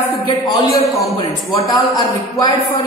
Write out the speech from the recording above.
To get all your components, what all are required for.